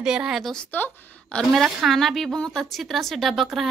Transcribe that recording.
दे रहा है दोस्तों। और मेरा खाना भी बहुत अच्छी तरह से डबक रहा है।